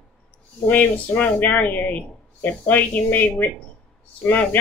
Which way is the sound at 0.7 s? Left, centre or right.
Left.